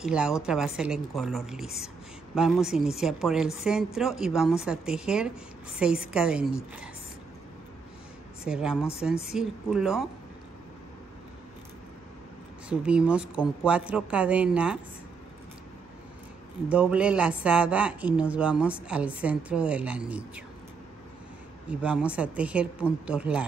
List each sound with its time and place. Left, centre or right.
0.0 s speech: centre
8.5 s speech: centre
12.6 s speech: centre
16.6 s speech: centre
21.6 s speech: centre